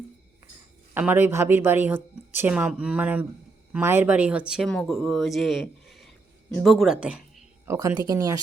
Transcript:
আমার ওই ভাবির বাড়ি হচ্ছে মানে মায়ের বাড়ি হচ্ছে যে বগুড়াতে, ওখান থেকে নিয়ে।